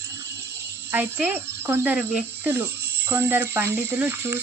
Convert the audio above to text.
అయితే కొందరు వ్యక్తులు, కొందరు పండితులు.